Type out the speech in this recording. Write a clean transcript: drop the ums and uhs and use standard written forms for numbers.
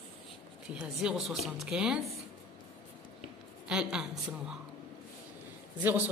فيها 0.75 L1 نسموها.